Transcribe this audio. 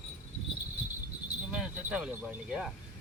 இனிமே செட் ஆகலையாப்பா இன்னைக்கு.